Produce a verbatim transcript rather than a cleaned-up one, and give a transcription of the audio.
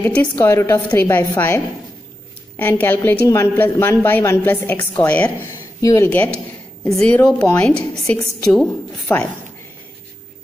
Negative square root of three by five and calculating one plus one by one plus x square, you will get zero point six two five.